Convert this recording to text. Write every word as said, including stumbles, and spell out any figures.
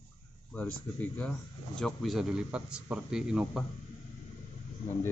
Baris ketiga, jok bisa dilipat seperti Innova. Dan